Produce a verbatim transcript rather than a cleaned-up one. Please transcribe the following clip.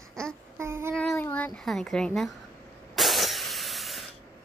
Uh, I don't really want hugs right now.